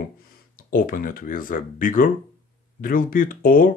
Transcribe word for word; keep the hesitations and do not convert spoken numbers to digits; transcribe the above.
Open it with a bigger drill bit or